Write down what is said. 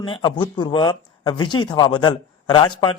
અભૂતપૂર્વ વિજય થવા બદલ રાજપાટ.